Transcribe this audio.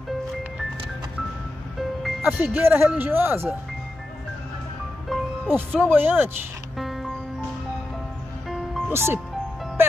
A figueira religiosa, o flamboyante, o cipó.